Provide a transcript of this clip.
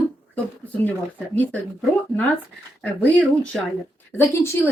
Хто б сумнівався, місто Дніпро нас виручає. Закінчили.